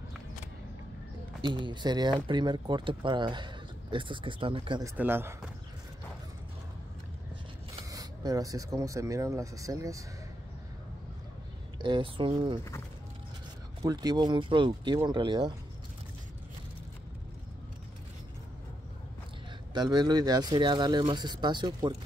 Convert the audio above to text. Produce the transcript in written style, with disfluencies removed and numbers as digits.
Y sería el primer corte para estas que están acá de este lado. Pero así es como se miran las acelgas. Es un cultivo muy productivo en realidad. Tal vez lo ideal sería darle más espacio porque